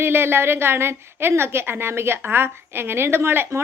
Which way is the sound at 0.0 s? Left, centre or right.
Right.